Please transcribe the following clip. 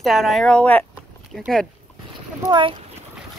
Down now, you're all wet. You're good. Good boy.